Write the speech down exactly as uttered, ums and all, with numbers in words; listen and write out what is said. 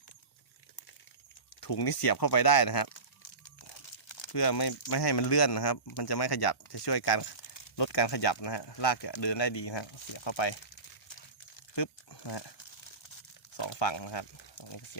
ถุงนี้เสียบเข้าไปได้นะครับ เพื่อไม่ไม่ให้มันเลื่อนนะครับ มันจะไม่ขยับจะช่วยการ ลดการขยับนะฮะรากจะเดินได้ดีนะฮะเสียบเข้าไป ปึ๊บนะฮะ สองฝั่งนะครับตรงนี้ก็เสียบ